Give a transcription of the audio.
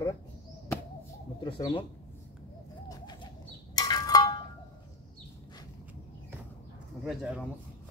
نترس رمل، نرجع الرمل.